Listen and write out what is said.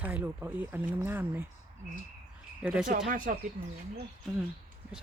ถ่ายรูปเอาอีอันงามๆนี่ เดี๋ยวสิ ชอบมาชอบปิดหมูเด้อ อืม